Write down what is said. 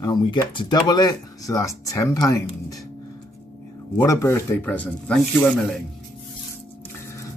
And we get to double it, so that's £10. What a birthday present. Thank you, Emily.